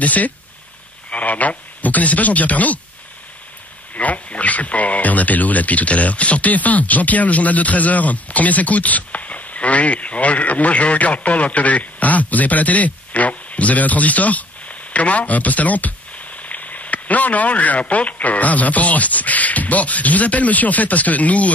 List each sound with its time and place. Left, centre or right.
0.0 s speech: left
3.9 s speech: left